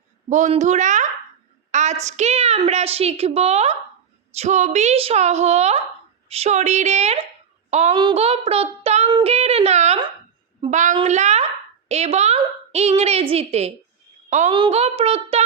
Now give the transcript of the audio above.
বন্ধুরা, আজকে আমরা শিখব ছবি সহ শরীরের অঙ্গ প্রত্যঙ্গের নাম বাংলা এবং ইংরেজিতে। অঙ্গ প্রত্যঙ্গ।